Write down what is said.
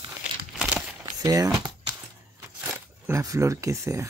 Sea la flor que sea.